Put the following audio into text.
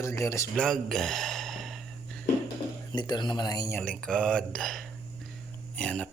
Leones Vlog. Dito na naman ang inyong lingkod. Ayan.